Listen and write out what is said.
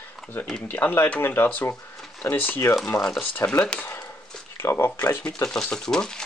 Also eben die Anleitungen dazu. Dann ist hier mal das Tablet. Ich glaube auch gleich mit der Tastatur.